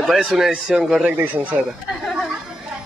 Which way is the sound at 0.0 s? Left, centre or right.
Centre.